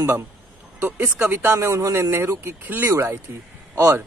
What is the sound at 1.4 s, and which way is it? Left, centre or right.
Speech, right.